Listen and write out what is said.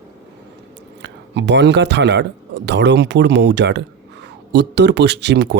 বনগাঁ থানার ধরমপুর মৌজার উত্তর পশ্চিম।